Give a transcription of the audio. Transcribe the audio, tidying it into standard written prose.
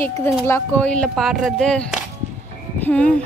கேக்குதுங்களா கோயிலில் பாடுறது?